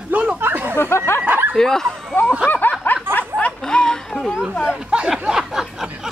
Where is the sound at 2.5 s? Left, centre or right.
Left.